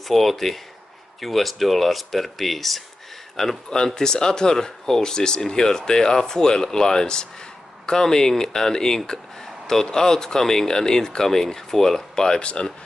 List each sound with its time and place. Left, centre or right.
0.1 s speech: centre
3.7 s speech: centre